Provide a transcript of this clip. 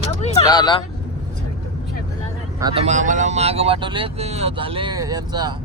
का आला? आता मग आम्हाला माग पाठवले, ते झाले यांचा.